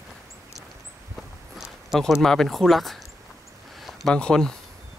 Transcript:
บางคนมาเป็นคู่รัก บางคน